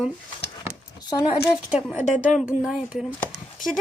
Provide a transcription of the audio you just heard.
Sonra ödev kitabım, ödevlerimi bundan yapıyorum. Bir şey.